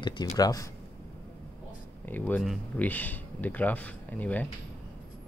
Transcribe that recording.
Negative graph. It won't reach the graph anywhere.